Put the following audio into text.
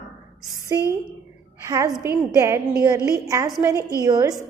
She has been dead nearly as many years.